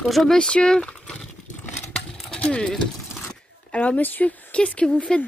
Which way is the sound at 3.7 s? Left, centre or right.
Left.